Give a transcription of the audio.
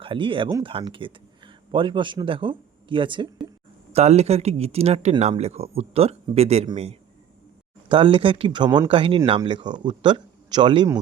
খালি এবং ধানক্ষেত। পরের প্রশ্ন দেখো কি আছে, তার লেখা একটি গীতিনাট্যের নাম লেখো। উত্তর বেদের মেয়ে। তার লেখা একটি ভ্রমণ কাহিনীর নাম লেখো। উত্তর চলে।